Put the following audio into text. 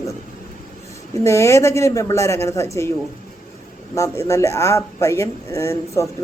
ഇന്ന് ഏതെങ്കിലും പെൺപിള്ളേർ അങ്ങനെ ചെയ്യുമോ? നല്ല ആ പയ്യൻ സോഫ്റ്റ്വെയർ.